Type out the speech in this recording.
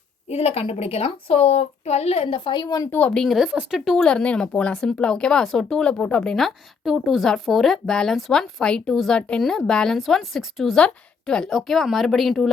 இதில் கண்டுபிடிக்கலாம். ஸோ 12, இந்த 512 அப்படிங்கிறது ஃபஸ்ட்டு டூலேருந்தே நம்ம போகலாம் சிம்பிளாக, ஓகேவா? ஸோ டூவில் போட்டோம் அப்படின்னா 2 2s are 4, balance 1, 5 2s are 10, balance 1, 6 2s are 12, ஓகேவா? மறுபடியும் டூவில்.